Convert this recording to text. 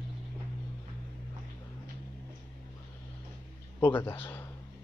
Bu qədər.